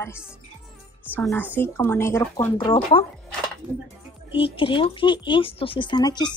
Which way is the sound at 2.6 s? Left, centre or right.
Centre.